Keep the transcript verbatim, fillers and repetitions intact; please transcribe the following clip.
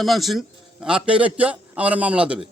ময়মনসিং আটকাই রাখিয়া আমার মামলা দেবে।